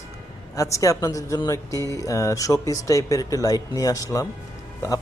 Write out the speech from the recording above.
আজকে আপনাদের জন্য একটি শোপিস টাইপের একটি লাইট নিয়ে আসলাম। তো।